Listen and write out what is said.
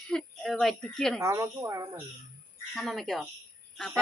വറ്റിക്കാണ്. നമുക്ക് വേണം. അമ്മമ്മയ്ക്കോ? അപ്പൊ.